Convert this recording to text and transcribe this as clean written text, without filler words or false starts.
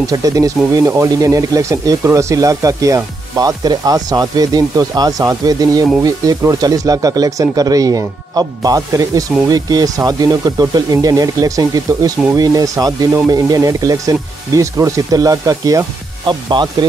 छठे दिन इस मूवी ने all India net collection 1 crore 80 lakh का किया। बात करें आज सातवें दिन, तो आज सातवें दिन ये मूवी 1 करोड़ 40 लाख का कलेक्शन कर रही है। अब बात करें इस मूवी के 7 दिनों के total India net collection की, तो इस मूवी ने 7 दिनों में India net collection 20 crore 70 lakh का किया। अब बात करें।